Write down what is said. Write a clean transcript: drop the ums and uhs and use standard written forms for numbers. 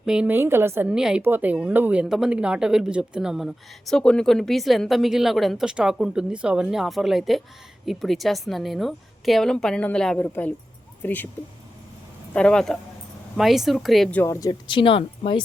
Main main colours అన్నీ అయిపోతాయి, ఉండవు. ఎంతమందికి not available చెప్తున్నాం మనం. సో కొన్ని కొన్ని పీసులు ఎంత మిగిలినా కూడా ఎంత స్టాక్ ఉంటుంది. సో అవన్నీ ఆఫర్లు అయితే ఇప్పుడు ఇచ్చేస్తున్నాను నేను. కేవలం 1250 రూపాయలు, ఫ్రీ షిప్పింగ్. తర్వాత మైసూర్ crepe georgette chinon.